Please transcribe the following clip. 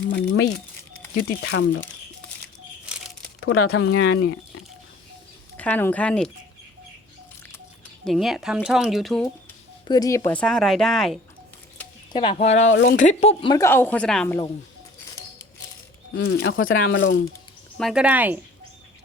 มันไม่ ยุติธรรมหรอก พวกเราทำงานเนี่ย ค่านงค่าเน็ต อย่างเนี้ยทำช่อง YouTube เพื่อที่จะเปิดสร้างรายได้ ใช่ป่ะพอเราลงคลิปปุ๊บ มันก็เอาโฆษณามาลง เอาโฆษณามาลง มันก็ได้